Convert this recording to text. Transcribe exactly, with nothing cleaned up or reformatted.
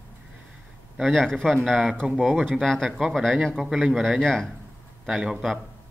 Đó nhỉ, cái phần công bố của chúng ta, ta copy vào đấy nhá, có cái link vào đấy nhá. Tài liệu học tập.